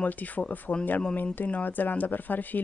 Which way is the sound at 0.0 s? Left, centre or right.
Left.